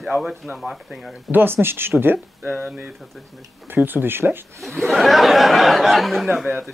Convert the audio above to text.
Ich arbeite in einer Marketingagentur. Du hast nicht studiert? Nee, tatsächlich nicht. Fühlst du dich schlecht? Ich bin minderwertig.